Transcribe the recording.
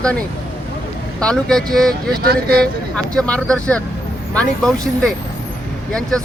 तालुक्याचे ज्येष्ठ नेते, आमचे मार्गदर्शक माणिक भाऊ शिंदे यांच्या.